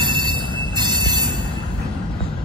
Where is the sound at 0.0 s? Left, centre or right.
Centre.